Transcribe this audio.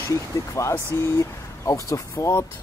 Geschichte quasi auch sofort.